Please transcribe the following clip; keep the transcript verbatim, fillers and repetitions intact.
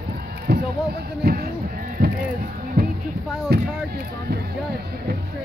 So what we're gonna do is we need to file charges on the judge to make sure.